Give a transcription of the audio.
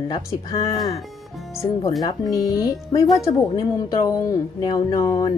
ลัพธ์ 15 ซึ่งผลลัพธ์นี้ไม่ว่าจะบวกในมุมตรง แนวนอน